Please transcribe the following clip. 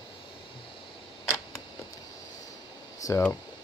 So.